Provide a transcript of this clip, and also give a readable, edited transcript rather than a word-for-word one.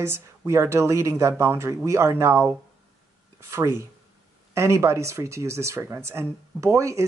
We are deleting that boundary. We are now free. Anybody's free to use this fragrance. And boy,